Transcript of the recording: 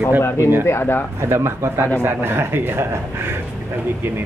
Oh, berarti nanti ada mahkota di sana ya. Kita bikin.